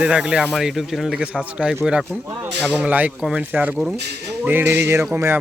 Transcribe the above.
থাকলে আমার ইউটিউব চ্যানেলটিকে সাবস্ক্রাইব করে রাখুন এবং like, comment, share করুন। ডেলি ডেলি যেরকম।